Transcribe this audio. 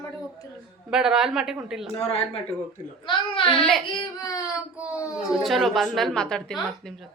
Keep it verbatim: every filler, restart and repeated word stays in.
ಬೇಡ, ರಾಯಲ್ ಮಾರ್ಟಿಗೆ ಹೊಂಟಿಲ್ಲ. ನಾವು ರಾಯಲ್ ಮಾರ್ಟಿಗೆ ಹೋಗ್ತಿಲ್ಲ. ಇಲ್ಲೇ. ಸೊ ಚಲೋ, ಬಂದ್ಮೇಲೆ ಮಾತಾಡ್ತೀನಿ ಮತ್ತೆ ನಿಮ್ಮ ಜೊತೆ.